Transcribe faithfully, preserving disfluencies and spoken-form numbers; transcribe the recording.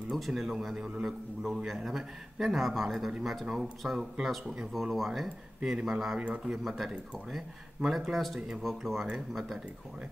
လုပ်ချင်တဲ့လုပ်ငန်းတွေကိုလွယ်လွယ်ကူကူလုပ်လို့ရတယ်။ဒါပေမဲ့ပြဿနာကဘာလဲဆိုတော့ဒီမှာကျွန်တော်တို့ class ကို invoke လုပ်ရတယ်။ပြီးရင်ဒီမှာလာပြီးတော့သူ့ရဲ့ method တွေခေါ်တယ်။ဒီမှာလည်း class တွေ invoke လုပ်ရတယ် method တွေခေါ်တယ်။